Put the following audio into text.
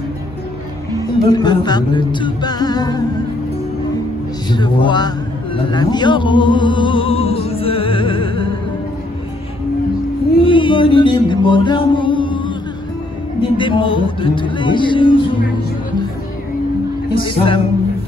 Il me parle tout bas, je vois la vie en rose. Il me dit des mots d'amour, des mots de tous les jours. Et ça me